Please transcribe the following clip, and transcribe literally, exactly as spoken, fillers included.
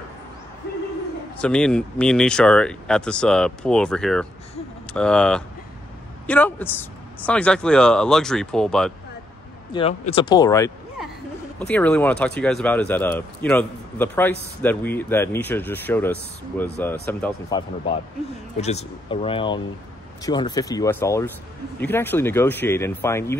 So me and me and Nisha are at this uh, pool over here. Uh, you know, it's it's not exactly a, a luxury pool, but you know, it's a pool, right? Yeah. One thing I really want to talk to you guys about is that uh, you know, the price that we that Nisha just showed us was uh, seven thousand five hundred baht, mm-hmm, which is around two hundred fifty U S dollars. Mm-hmm. You can actually negotiate and find even.